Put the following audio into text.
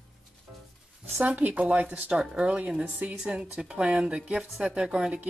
Some people like to start early in the season to plan the gifts that they're going to